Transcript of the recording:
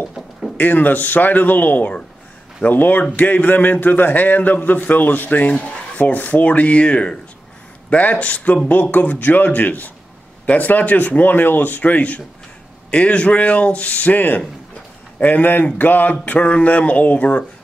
In the sight of the Lord. The Lord gave them into the hand of the Philistines for 40 years. That's the book of Judges. That's not just one illustration. Israel sinned, and then God turned them over.